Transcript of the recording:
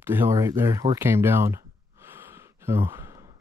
The hill right there, or came down. So.